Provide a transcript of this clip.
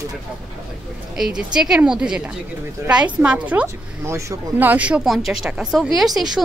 এই যে চেকের মধ্যে যেটা, প্রাইস মাত্র 950 টাকা। সো ভিউয়ার্স, এই